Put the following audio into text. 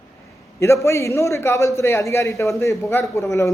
இதை போய் இன்னொரு காவல்துறை அதிகாரிகிட்ட வந்து புகார் கூறுவதில்.